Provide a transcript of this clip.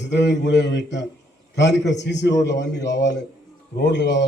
సిద్ధమైన కూడా పెట్టినా. కానీ ఇక్కడ సీసీ రోడ్లు అవన్నీ కావాలి, రోడ్లు కావాలి.